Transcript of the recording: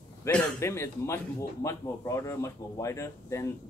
Whereas BIM is much more broader, much more wider than